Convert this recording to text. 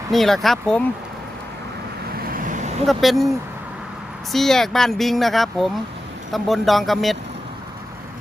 นี่แหละครับผม มันก็เป็น สี่แยกบ้านบิงนะครับผมตำบลดองกระเม็ด